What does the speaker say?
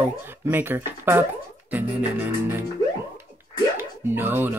Maker, bop. No.